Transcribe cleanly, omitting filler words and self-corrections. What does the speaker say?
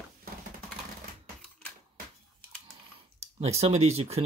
Like some of these you couldn't